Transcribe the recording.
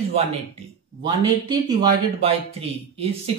180. 180 divided by 3 is